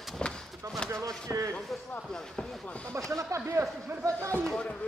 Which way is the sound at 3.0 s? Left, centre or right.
Right.